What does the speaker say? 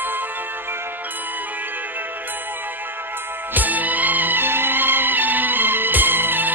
(no speech)